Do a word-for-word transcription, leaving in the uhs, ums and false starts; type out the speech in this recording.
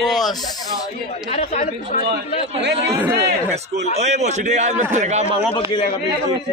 Boss. School ओए भोसड़ी आज मैं तेरे काम आऊंगा बग्गी लेकर।